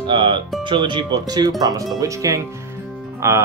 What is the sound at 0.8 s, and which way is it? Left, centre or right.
Speech, right.